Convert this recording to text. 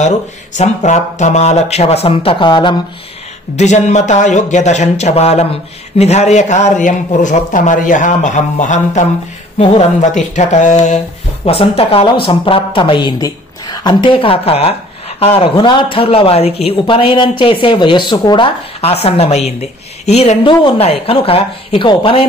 సంప్రాప్తమాలక్ష వసంతకాలం ద్విజన్మతా యోగ్య దశంచ బాలం నిధార్య కార్యం పురుషోత్తమర్య మహం మహంతం ముహురన్వతిష్ఠత. వసంతకాలం సంప్రాప్తమయ్యింది. అంతేకాక ఆ రఘునాథుల వారికి ఉపనయనం చేసే వయస్సు కూడా ఆసన్నమయ్యింది. ఈ రెండూ ఉన్నాయి కనుక ఇక ఉపనయనం.